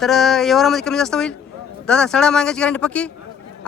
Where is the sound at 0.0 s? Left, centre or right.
Centre.